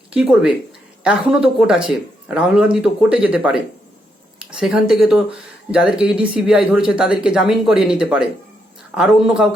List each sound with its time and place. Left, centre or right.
0.1 s speech: centre